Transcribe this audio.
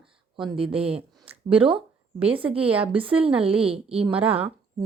ಹೊಂದಿದೆ. ಬೇಸಿಗೆಯ ಬಿಸಿಲಿನಲ್ಲಿ ಈ ಮರ.